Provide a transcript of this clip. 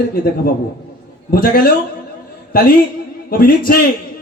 দেখা পাবো। বোঝা গেল? তাহলে কবি লিখছে।